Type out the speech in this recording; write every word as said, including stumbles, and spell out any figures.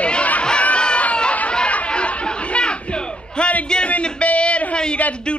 Honey, get him in the bed. Honey, you got to do